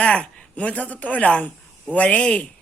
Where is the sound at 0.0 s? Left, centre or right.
Left.